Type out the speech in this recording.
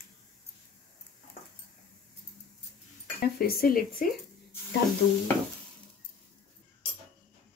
मैं फिर से लिड से ढक दूंगी।